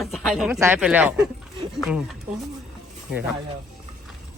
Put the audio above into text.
มันสายไปแล้ว นี่ครับ ตายแล้ว